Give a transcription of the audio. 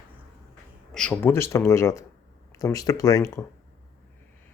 Що, будеш там лежати? Там ж тепленько.